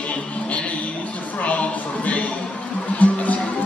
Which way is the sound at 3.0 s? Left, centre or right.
Left.